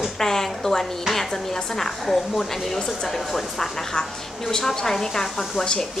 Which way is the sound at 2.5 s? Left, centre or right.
Centre.